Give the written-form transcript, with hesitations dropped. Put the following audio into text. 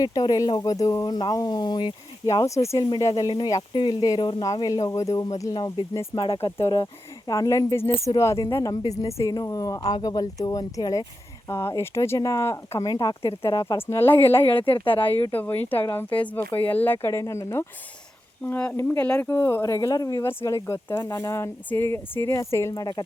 ಇಟ್ಟವ್ರು ಎಲ್ಲಿ ಹೋಗೋದು? ನಾವು ಯಾವ ಸೋಸಿಯಲ್ ಮೀಡ್ಯಾದಲ್ಲಿಯೂ ಆ್ಯಕ್ಟಿವ್ ಇಲ್ಲದೆ ಇರೋರು ನಾವು ಎಲ್ಲಿ ಹೋಗೋದು? ಮೊದಲು ನಾವು ಬಿಸ್ನೆಸ್ ಮಾಡಕತ್ತವ್ರು, ಆನ್ಲೈನ್ ಬಿಸ್ನೆಸ್ ಶುರು ಆದಿಂದ ನಮ್ಮ ಬಿಸ್ನೆಸ್ ಏನೂ ಆಗವಲ್ತು ಅಂಥೇಳಿ ಎಷ್ಟೋ ಜನ ಕಮೆಂಟ್ ಹಾಕ್ತಿರ್ತಾರೆ, ಪರ್ಸ್ನಲ್ಲಾಗೆಲ್ಲ ಹೇಳ್ತಿರ್ತಾರೆ, ಯೂಟ್ಯೂಬು, ಇನ್ಸ್ಟಾಗ್ರಾಮ್, ಫೇಸ್ಬುಕ್ಕು ಎಲ್ಲ ಕಡೆನೂ. ನಿಮಗೆಲ್ಲರಿಗೂ ರೆಗ್ಯುಲರ್ ವ್ಯೂವರ್ಸ್ಗಳಿಗೆ ಗೊತ್ತು, ನಾನು ಸೀರೆ ಸೇಲ್ ಮಾಡಕತ್ತೀನಿ.